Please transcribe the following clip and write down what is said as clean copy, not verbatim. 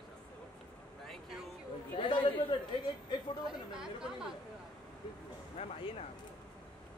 Thank you. Wait, wait, wait, एक photo होता ना, मेरे को नहीं मिला। मैम आइए ना।